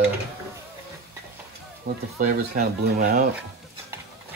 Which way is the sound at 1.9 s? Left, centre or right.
Right.